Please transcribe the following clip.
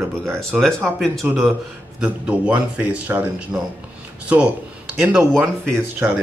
Guys. So let's hop into the one phase challenge now. So in the one phase challenge,